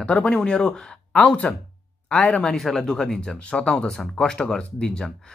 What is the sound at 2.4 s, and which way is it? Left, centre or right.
Speech, centre.